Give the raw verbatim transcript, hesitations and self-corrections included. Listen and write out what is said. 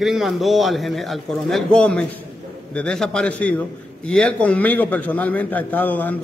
Mandó al, al coronel Gómez de desaparecido y él conmigo personalmente ha estado dando.